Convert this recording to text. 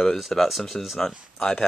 It's about Simpsons, not iPad.